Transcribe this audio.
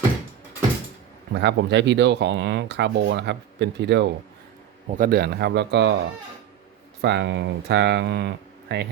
นะครับ ผมใช้ pedal ของคาโบนะครับ เป็น pedal หัวกระเดื่องนะครับ แล้วก็ ฝั่งทาง hi.